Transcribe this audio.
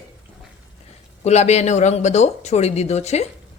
ગુલાબે એનો રંગ બધો છોડી દીધો છે.